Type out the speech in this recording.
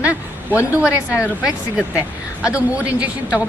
1,500 ರೂಪಾಯಿಗೆ ಸಿಗುತ್ತೆ. ಅದು ಮೂರು ಇಂಜೆಕ್ಷನ್.